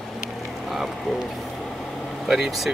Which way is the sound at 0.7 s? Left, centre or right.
Centre.